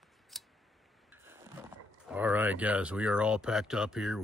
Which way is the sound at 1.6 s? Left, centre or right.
Centre.